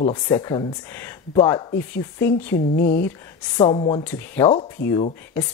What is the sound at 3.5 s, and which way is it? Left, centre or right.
Speech, centre.